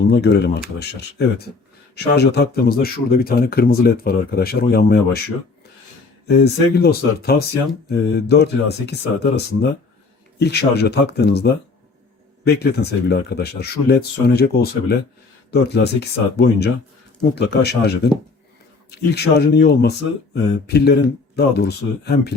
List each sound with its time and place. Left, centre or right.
0.1 s speech: left
6.2 s speech: left